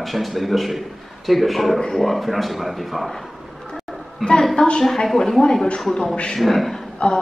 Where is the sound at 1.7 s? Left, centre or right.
Centre.